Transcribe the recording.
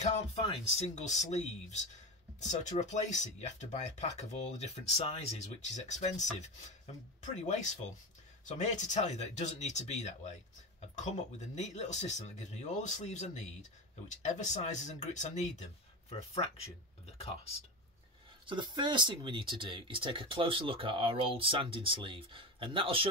Can't find single sleeves, so to replace it you have to buy a pack of all the different sizes, which is expensive and pretty wasteful. So I'm here to tell you that it doesn't need to be that way. I've come up with a neat little system that gives me all the sleeves I need at whichever sizes and grits I need them for a fraction of the cost. So the first thing we need to do is take a closer look at our old sanding sleeve, and that'll show